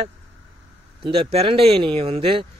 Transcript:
இந்த பிரண்டையை நீங்கள் வந்து